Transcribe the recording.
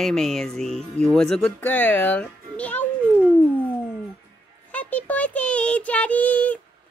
Maisie. You was a good girl. Meow. Happy birthday, Johnny.